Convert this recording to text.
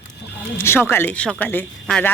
সকালে সকালে। আর।